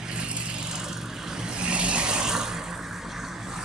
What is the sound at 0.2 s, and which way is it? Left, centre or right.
Vehicle, right.